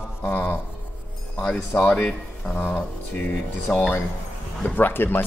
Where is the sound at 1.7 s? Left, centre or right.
Left.